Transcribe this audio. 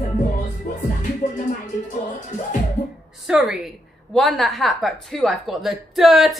Sorry, one, that hat, but two, I've got the dirty.